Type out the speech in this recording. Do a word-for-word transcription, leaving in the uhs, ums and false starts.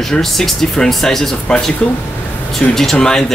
Measure six different sizes of particle to determine.